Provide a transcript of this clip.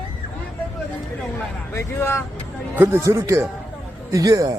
근데 저렇게 이게.